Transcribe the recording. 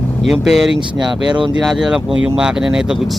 Yung pairings niya, pero hindi natin alam kung yung makina na ito goods.